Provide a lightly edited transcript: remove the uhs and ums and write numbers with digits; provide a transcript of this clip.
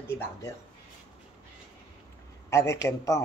Débardeur avec un pan.